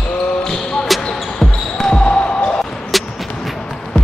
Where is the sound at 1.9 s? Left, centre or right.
Centre.